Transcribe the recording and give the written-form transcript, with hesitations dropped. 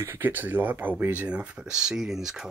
You could get to the light bulb easy enough, but the ceiling's cut.